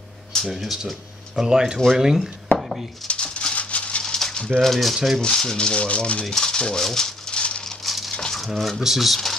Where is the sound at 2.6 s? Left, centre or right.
Centre.